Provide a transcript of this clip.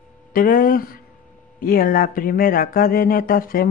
3 y en la primera cadeneta hacemos.